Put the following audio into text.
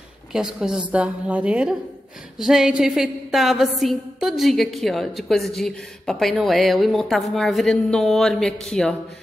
Aqui as coisas da lareira. Gente, eu enfeitava assim, todinha aqui, ó, de coisa de Papai Noel. E montava uma árvore enorme aqui, ó.